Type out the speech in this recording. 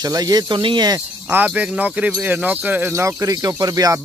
चला ये तो नहीं है आप एक नौकरी के ऊपर भी आप।